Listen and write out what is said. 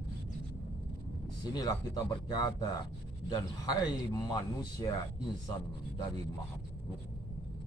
Sinilah kita berkata, dan hai manusia insan dari makhluk.